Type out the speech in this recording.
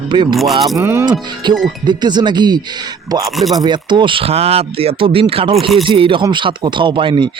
রে বাপ, কেউ দেখতেছে নাকি? বাপরে বাপ, এত স্বাদ, এতদিন কাঁঠাল খেয়েছি এইরকম স্বাদ কোথাও পাইনি।